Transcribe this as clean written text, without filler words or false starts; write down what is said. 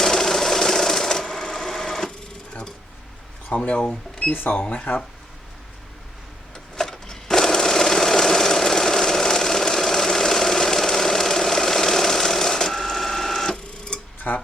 ครับ ความเร็วที่ 2 นะครับ ครับ